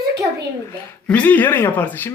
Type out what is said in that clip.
Müzik yapayım bir de. Müziği yarın yaparsın. Şimdi.